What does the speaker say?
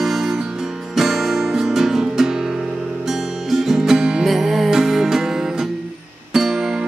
Mad world.